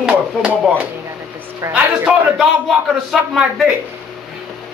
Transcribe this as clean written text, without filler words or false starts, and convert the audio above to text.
Four more bars. You gotta describe I just told the dog walker to suck my dick.